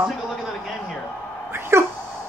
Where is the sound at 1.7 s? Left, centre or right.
Right.